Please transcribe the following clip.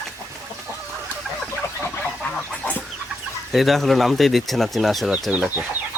এটা হলো নামতেই দিচ্ছে না চীনা হাঁসের বাচ্চাগুলোকে।